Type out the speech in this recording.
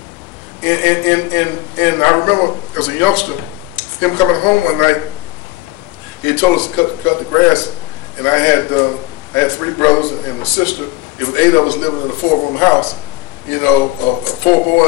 And I remember as a youngster, him coming home one night, he told us to cut the grass, and I had three brothers and a sister. It was eight of us living in a four-room house, you know, four boys.